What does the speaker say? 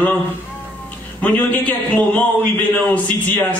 Lan. Moun yo gen kèk moman ou rive nan yon sitiyasyon.